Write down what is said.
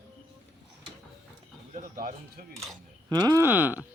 ছবিটা তো দারুণ ছবি। হুম।